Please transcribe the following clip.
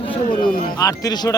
3800।